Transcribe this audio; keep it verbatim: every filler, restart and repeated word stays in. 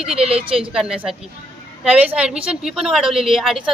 दिलेले आहे चेंज करण्यासाठी. त्यावेळेस ॲडमिशन फी पण वाढवलेली आहे अडीच.